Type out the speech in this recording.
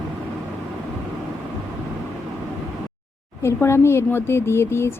এরপর আমি এর মধ্যে দিয়ে দিয়েছি।